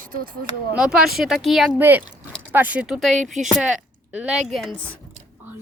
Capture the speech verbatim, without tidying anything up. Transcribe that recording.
Się to otworzyło. No patrzcie, taki jakby. Patrzcie, tutaj pisze Legends.